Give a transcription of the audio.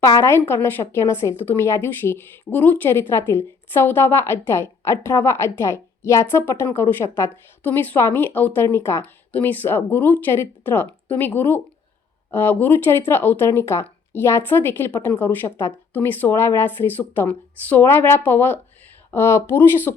पारायण करणं शक्य नसेल तर तुम्ही या दिवशी गुरुचरित्रातील 14वा अध्याय, 18वा अध्याय याचं पठण करू शकतात. तुम्ही स्वामी अवतरणिका, तुम्ही गुरुचरित्र, तुम्ही गुरुचरित्र अवतरणिका याचं देखील पठण करू शकतात. तुम्ही 16 वेळा श्रीसुक्तम, 16 वेळा पुरुष.